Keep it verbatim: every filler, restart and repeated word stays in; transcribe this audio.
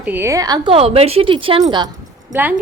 అక్కో bedsheet ఇచ్చానుగా, blanket.